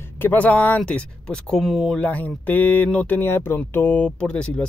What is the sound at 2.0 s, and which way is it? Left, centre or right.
Speech, left.